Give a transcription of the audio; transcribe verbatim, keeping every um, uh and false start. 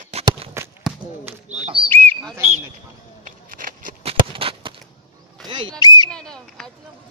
நான் சைடுல இருந்து அடிச்சு பாரு. ஏய்.